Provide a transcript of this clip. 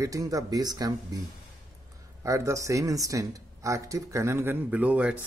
Hitting the base camp B. At the same instant, active cannon gun below at